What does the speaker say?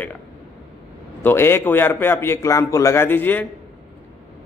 तो एक वायर पे आप ये क्लैंप को लगा दीजिए।